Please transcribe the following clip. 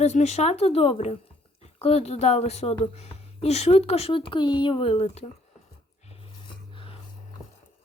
Розмішати добре, коли додали соду, і швидко-швидко її вилити.